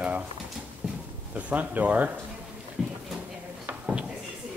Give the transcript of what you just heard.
The front door.